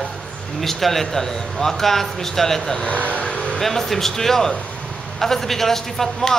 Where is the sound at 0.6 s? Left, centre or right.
Centre.